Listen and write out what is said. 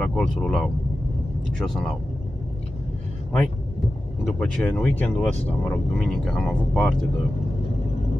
La colțul lui Lau. Și eu sunt Lau. Mai, după ce în weekendul ăsta, mă rog, duminică, am avut parte de